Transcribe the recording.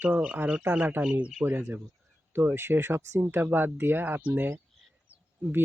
তো আরও টানাটানি পড়ে যাব। তো সেসব চিন্তা বাদ দিয়ে আপনি।